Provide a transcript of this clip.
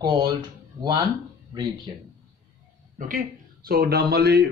called 1 radian. Okay, so normally